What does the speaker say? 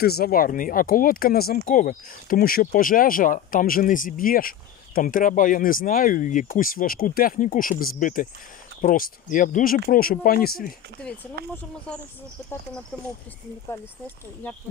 Заварний, а колодка на замкове, тому що пожежа там же не зіб'єш. Там треба, я не знаю, якусь важку техніку, щоб збити. Просто. Я дуже прошу, пані Сергій. Дивіться, ми можемо зараз запитати напряму представника лісництва, як.